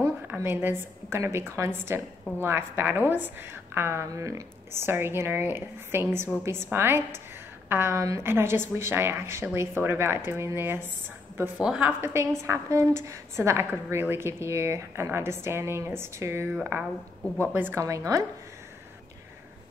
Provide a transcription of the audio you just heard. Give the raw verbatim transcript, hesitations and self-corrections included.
I mean, there's gonna be constant life battles. Um, so, you know, things will be spiked. Um, and I just wish I actually thought about doing this before half the things happened so that I could really give you an understanding as to, uh, what was going on.